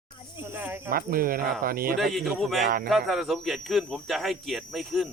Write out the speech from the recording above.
มัดมือนะครับตอนนี้ คุณได้ยินเขาพูดไหม พยานนะฮะ ถ้าทนายสมเกียรติขึ้น ผมจะให้เกียรติไม่ขึ้น